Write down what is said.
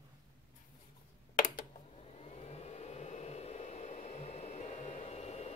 (no speech)